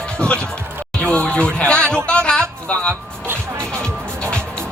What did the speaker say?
อยู่แถว ถูกต้องครับ ถูกต้องครับ